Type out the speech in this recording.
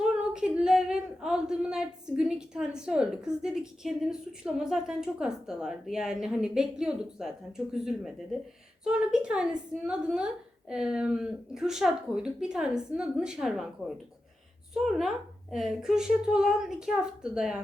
Sonra o kedilerin aldığımın ertesi günü iki tanesi öldü. Kız dedi ki kendini suçlama, zaten çok hastalardı. Yani hani bekliyorduk zaten, çok üzülme dedi. Sonra bir tanesinin adını Kürşat koyduk. Bir tanesinin adını Şervan koyduk. Sonra Kürşat olan 2 hafta dayandı.